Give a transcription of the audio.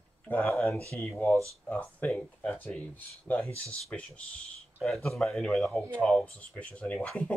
And he was, I think, at ease. No, he's suspicious. It doesn't matter anyway, the whole tile's suspicious anyway.